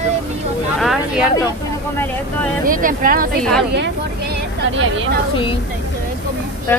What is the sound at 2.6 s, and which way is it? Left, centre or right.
Speech, right.